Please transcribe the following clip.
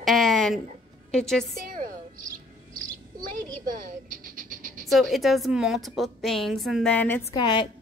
And it just Sparrow. Ladybug. So it does multiple things, and then it's got